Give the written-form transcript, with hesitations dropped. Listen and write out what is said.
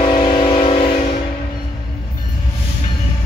(no speech)